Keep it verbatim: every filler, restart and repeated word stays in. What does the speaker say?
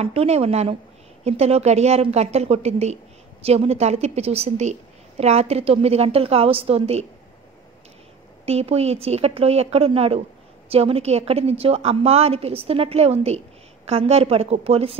అంటూనే ఉన్నాను. ఇంతలో గడియారం గంటలు కొట్టింది. జమున తల తిప్పి చూసింది. రాత్రి తొమ్మిది గంటలు కావస్తోంది. దీపు ఈ చీకట్లో ఎక్కడున్నాడు? జమునకి ఎక్కడి నుంచో అమ్మా అని పిలుస్తున్నట్లే ఉంది. కంగారు పడకు, పోలీస్.